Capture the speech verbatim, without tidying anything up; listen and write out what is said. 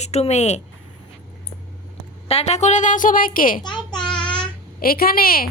দুষ্টু মেয়ে। টাটা করে দাও সবাইকে। এখানে।